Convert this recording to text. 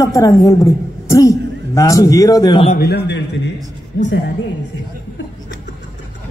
ಥರ ಹಂಗೆ ಹೇಳ್ಬಿಡಿ. 3. ನಾನು ಹೀರೋದ್ ಹೇಳಲ್ಲ, ವಿಲನ್ ಹೇಳ್ತೀನಿ. ಹ್ಞೂ ಸರ್, ಅದೇ ಹೇಳಿ ಸರ್.